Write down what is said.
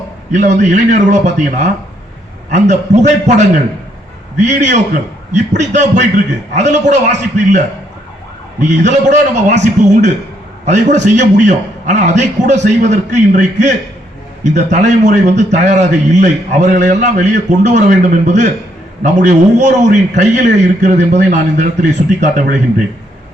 இல்ல வந்து இளைஞர்களோ பார்த்தீங்கன்னா அந்த புகைப்படங்கள், வீடியோக்கள் இப்படித்தான் போயிட்டு இருக்கு. அதுல கூட வாசிப்பு இல்லை. நீங்க இதுல கூட நம்ம வாசிப்பு உண்டு, அதை கூட செய்ய முடியும். ஆனா அதை கூட செய்வதற்கு இன்றைக்கு இந்த தலைமுறை வந்து தயாராக இல்லை. அவர்களை எல்லாம் வெளியே கொண்டு வர வேண்டும் என்பது நம்முடைய ஒவ்வொருவரின் கையிலே இருக்கிறது என்பதை நான் இந்த இடத்திலே சுட்டிக்காட்ட விளைகின்றேன்.